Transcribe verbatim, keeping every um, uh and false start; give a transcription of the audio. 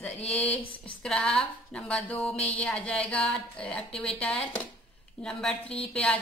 ये scrub, number दो में ये आ जाएगा activator, number three पे आ।